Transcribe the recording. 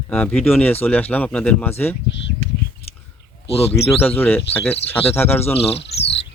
Video নিয়ে চলে আসলাম আপনাদের মাঝে। পুরো ভিডিওটা জুড়ে সাথে থাকার জন্য।